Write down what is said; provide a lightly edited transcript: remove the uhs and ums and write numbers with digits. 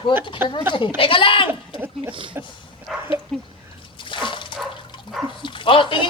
Teka lang! Oh, tingin.